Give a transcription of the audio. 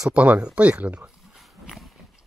Все, погнали. Поехали, Андрюха.